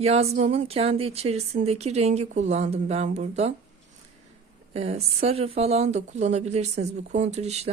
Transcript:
Yazmamın kendi içerisindeki rengi kullandım ben burada. Sarı falan da kullanabilirsiniz bu kontür işlem.